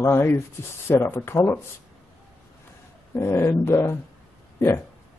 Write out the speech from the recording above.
Lathe to set up the collets, and yeah.